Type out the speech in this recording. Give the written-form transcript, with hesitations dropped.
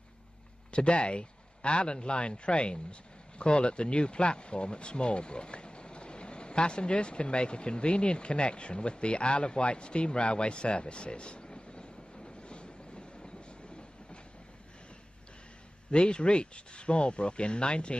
Today, Island Line trains call at the new platform at Smallbrook. Passengers can make a convenient connection with the Isle of Wight Steam Railway services. These reached Smallbrook in